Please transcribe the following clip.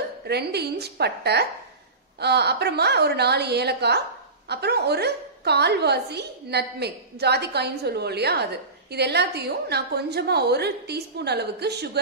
2 inch பட்டை, அப்புறமா ஒரு 4 ஏலக்காய், அப்புறம் ஒரு கால்வாசி நட்மெக், ஜாதிக்காயின்னு சொல்லுவோம் இல்லையா அது. இது எல்லாத்தையும் நான் கொஞ்சமா ஒரு டீஸ்பூன் அளவுக்கு சுகர்.